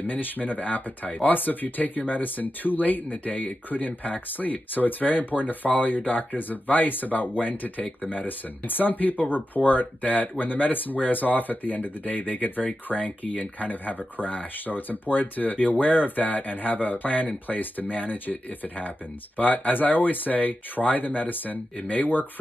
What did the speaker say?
Diminishment of appetite. Also, if you take your medicine too late in the day, it could impact sleep. So it's very important to follow your doctor's advice about when to take the medicine. And some people report that when the medicine wears off at the end of the day, they get very cranky and kind of have a crash. So it's important to be aware of that and have a plan in place to manage it if it happens. But as I always say, try the medicine. It may work for